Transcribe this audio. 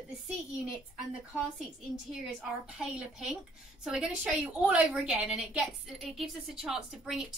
The seat units and the car seats interiors are a paler pink. So we're going to show you all over again, and it gives us a chance to bring it